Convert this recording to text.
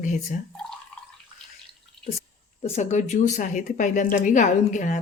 घ्यायचा. तर सगळं ज्यूस आहे ते पहिल्यांदा मी गाळून घेणार.